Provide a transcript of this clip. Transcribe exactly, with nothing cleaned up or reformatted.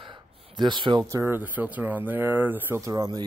This filter, the filter on there, the filter on the